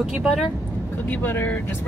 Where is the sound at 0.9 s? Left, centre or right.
Left.